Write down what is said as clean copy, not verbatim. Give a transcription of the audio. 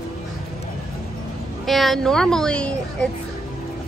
And normally it's